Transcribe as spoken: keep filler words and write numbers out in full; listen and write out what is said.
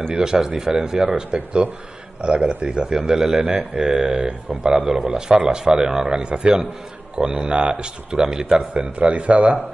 Esas diferencias respecto a la caracterización del E L N eh, comparándolo con las FARC. Las FARC era una organización con una estructura militar centralizada.